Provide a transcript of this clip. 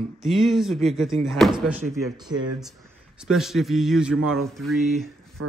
These would be a good thing to have, especially if you have kids, especially if you use your Model 3 for